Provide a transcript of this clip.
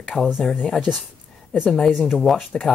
Colors and everything. It's amazing to watch the car.